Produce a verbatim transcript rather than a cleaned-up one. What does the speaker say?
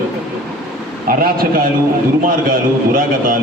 అరాచకాలు, దుర్మార్గాలు, దురాగతాలు.